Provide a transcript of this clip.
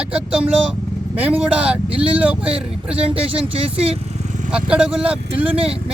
నాయకత్వంలో మేము కూడా ఢిల్లీలో పోయి రిప్రజెంటేషన్ చేసి అక్కడ కూడా బిల్లుని.